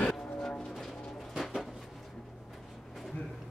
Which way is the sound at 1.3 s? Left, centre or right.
Centre.